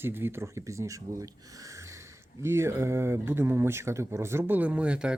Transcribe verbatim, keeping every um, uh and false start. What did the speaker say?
Ці дві трохи пізніше будуть. І е, будемо ми чекати опору. Зробили ми так.